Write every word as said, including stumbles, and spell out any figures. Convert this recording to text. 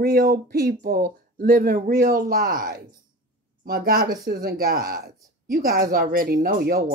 Real people living real lives. My goddesses and gods. You guys already know your work.